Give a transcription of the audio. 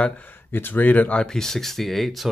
It's rated IP68, so